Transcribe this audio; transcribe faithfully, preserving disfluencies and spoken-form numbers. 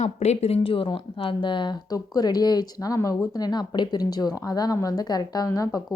அப்படியே பிரிஞ்சு வரும். அந்த தொக்கு ரெடி ஆயிடுச்சுன்னா நம்ம ஊற்றுனேன்னா அப்படியே பிரிஞ்சு வரும். அதான் நம்ம வந்து கரெக்டாக வந்து பக்குவம்.